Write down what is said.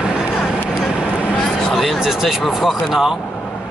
A więc jesteśmy w Hohenau.